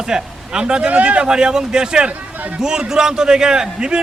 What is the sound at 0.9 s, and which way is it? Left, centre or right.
Speech, right.